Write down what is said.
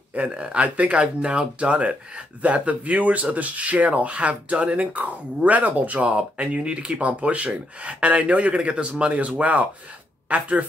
And I think I've now done it, that the viewers of this channel have done an incredible job, and you need to keep on pushing. And I know you're going to get this money as well. After